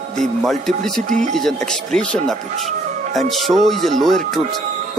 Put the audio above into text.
The multiplicity is an expression of it, and so is a lower truth.